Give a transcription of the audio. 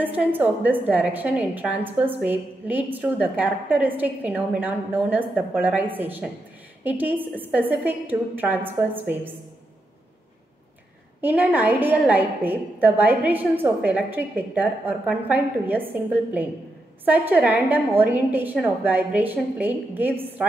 Existence of this direction in transverse wave leads to the characteristic phenomenon known as the polarization. It is specific to transverse waves. In an ideal light wave, the vibrations of electric vector are confined to a single plane. Such a random orientation of vibration plane gives